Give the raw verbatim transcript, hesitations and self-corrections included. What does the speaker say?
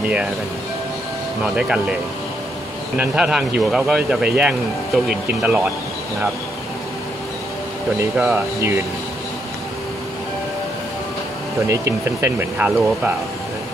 เมียกัน นอนด้วยกันเลย นั้นถ้าทางหิวเขาก็จะไปแย่งตัวอื่นกินตลอดนะครับ ตัวนี้ก็ยืน ตัวนี้กินเส้นๆเหมือนทาโร่เปล่า